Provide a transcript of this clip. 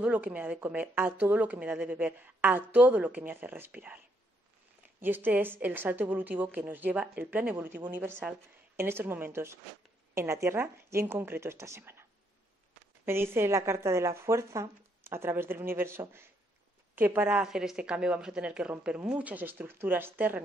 Lo que me da de comer, a todo lo que me da de beber, a todo lo que me hace respirar. Y este es el salto evolutivo que nos lleva el plan evolutivo universal en estos momentos en la Tierra y en concreto esta semana. Me dice la carta de la fuerza a través del universo que para hacer este cambio vamos a tener que romper muchas estructuras terrenales.